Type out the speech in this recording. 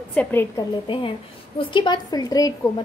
Separate कर लेते हैं। उसके बाद फिल्ट्रेट को,